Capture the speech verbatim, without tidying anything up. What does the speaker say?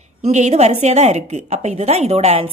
இங்க இது வரிசையா தான் இருக்கு. அப்ப இதுதான் இதோட ஆன்சர்.